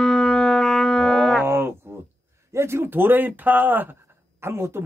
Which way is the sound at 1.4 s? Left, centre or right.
Right.